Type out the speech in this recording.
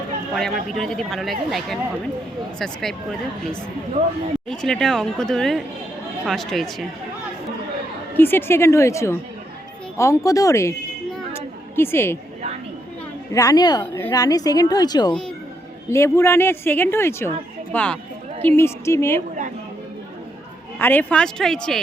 পরে আমার ভিডিও যদি ভালো লাগে like and comment subscribe করে দেবে প্লিজ। এই ছেলেটা অঙ্ক দৌড়ে ফার্স্ট হয়েছে। কিসের সেকেন্ড হয়েছে? অঙ্ক দৌড়ে? কিসে? রানে। রানে সেকেন্ড হয়েছো? লেবু রানে সেকেন্ড হয়েছো? বাহ, কি মিষ্টি মেয়ে। আর এ ফার্স্ট হয়েছে।